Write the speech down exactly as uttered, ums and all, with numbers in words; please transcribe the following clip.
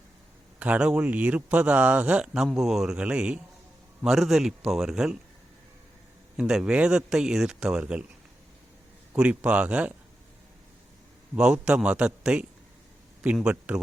கடவுள் இருப்பதாக நம்புபவர்களை மறுதலிப்பவர்கள் இந்த வேதத்தை எதிர்த்தவர்கள். குறிப்பாக பௌத்த மதத்தை பின்பற்றுபவர்கள்.